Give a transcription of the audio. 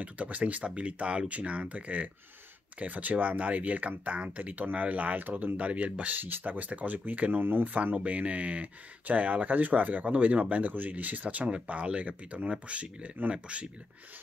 Tutta questa instabilità allucinante che faceva andare via il cantante, ritornare l'altro, andare via il bassista, queste cose qui che non fanno bene. Cioè, alla casa discografica, quando vedi una band così, gli si stracciano le palle, capito? Non è possibile, non è possibile.